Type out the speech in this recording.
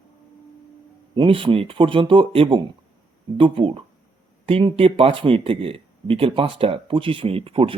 19 minute পর্যন্ত এবং দুপুর 3টে 5 মিনিট থেকে বিকেল 5টা 25 মিনিট পর্যন্ত।